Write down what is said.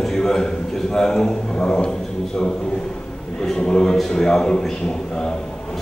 Nejdříve vítěznému a zároveň hostujícímu celku Nikoli Svobodovi, aby se vyjádřil k dnešnímu utkání.